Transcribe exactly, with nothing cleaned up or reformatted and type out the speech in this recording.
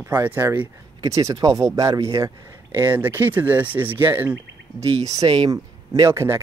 Proprietary. You can see it's a twelve volt battery here. And the key to this is getting the same male connector.